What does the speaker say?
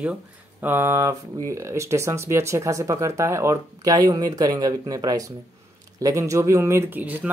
Stations भी अच्छे खासे पकड़ता है और क्या ही उम्मीद करेंगे अब इतने प्राइस में। लेकिन जो भी उम्मीद जितना।